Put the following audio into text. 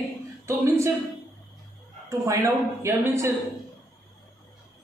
तो means to find out या means.